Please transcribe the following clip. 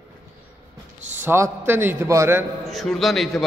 Saatten itibaren, şuradan itibaren.